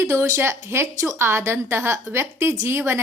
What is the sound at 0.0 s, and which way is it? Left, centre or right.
A woman's voice, right.